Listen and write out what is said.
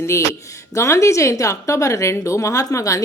Gandhi Jayanti October 2 Mahatma Gandhi.